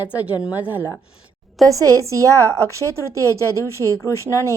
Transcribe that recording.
याचा जन्म झाला. तसेच या अक्षय तृतीयेच्या दिवशी कृष्णाने.